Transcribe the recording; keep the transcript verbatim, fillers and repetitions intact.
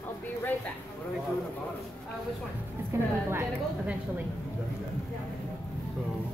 I'll be right back. What do I do in the bottom? Uh, which one? It's gonna be black eventually. So.